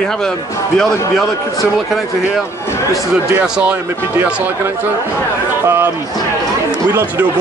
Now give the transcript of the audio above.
We have the other similar connector here. This is a DSI, a MIPI DSI connector. We'd love to do a